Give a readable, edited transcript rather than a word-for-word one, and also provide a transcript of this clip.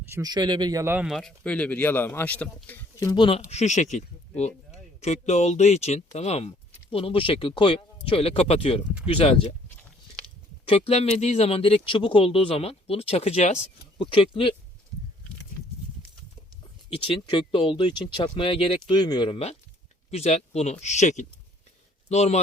Şimdi şöyle bir yalağım var. Böyle bir yalağımı açtım. Şimdi bunu şu şekil, bu köklü olduğu için, tamam mı? Bunu bu şekil koyup şöyle kapatıyorum güzelce. Köklenmediği zaman, direkt çubuk olduğu zaman bunu çakacağız. Bu köklü için, köklü olduğu için çakmaya gerek duymuyorum ben. Güzel, bunu şu şekil. Normal.